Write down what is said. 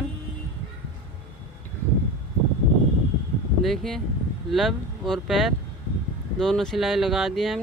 देखिए लब और पैर दोनों सिलाई लगा दी।